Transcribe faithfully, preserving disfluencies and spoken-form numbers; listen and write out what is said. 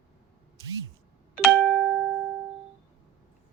(no speech)